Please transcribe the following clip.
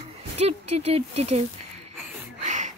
Do do do do do.